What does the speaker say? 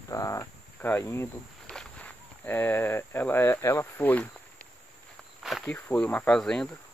Tá caindo. Aqui foi uma fazenda.